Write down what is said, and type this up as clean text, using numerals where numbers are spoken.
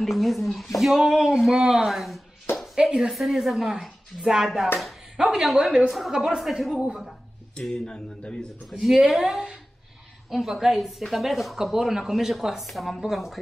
Ndinyuzemo. Yo man, irasa neza man, zadawe naho kugira ngo wemere uswa aka kaboro sikakiri kugufata. Ndabizi ko Yeah. Umva guys, reka mbereke ako kaboro nakomeje kwasama mvuga ngo.